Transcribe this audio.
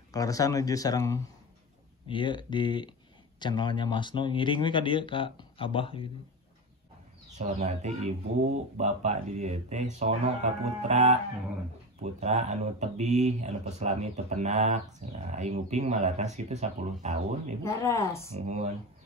Kaleresan nuju sareng ieu di channelnya Mas No, ngiring we ka dieu ka Abah gitu. Saurna teh ibu bapak di dieu teh sono ka putra. Putra anu tebih, anu tos lami teu pendak. Nah, ai nguping mah leres kitu 10 tahun, Ibu? Leres. Muhun.